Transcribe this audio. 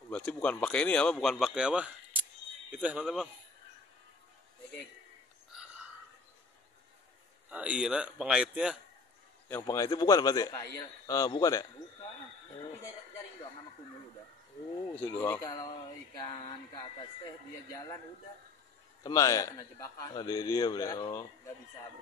Berarti bukan pakai ini apa? Bukan pakai apa? Itu ya nanti, Bang. Begek. Ah, iya nak, pengaitnya. Yang pengaitnya bukan berarti ya? Kail. Ah, bukan ya? Bukan. Ini jaring doang sama kumul udah. Oh, itu doang. Jadi kalau ikan ke atas teh dia jalan udah. Kena ya? Kena jebakan. Nah, dia berarti. Oh. Nggak bisa.